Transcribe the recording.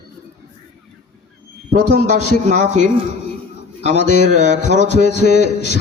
প্রথম বার্ষিক মাহফিল আমাদের খরচ হয়েছে।